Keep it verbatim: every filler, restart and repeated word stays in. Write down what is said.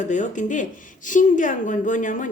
근데 신기한 건 뭐냐면.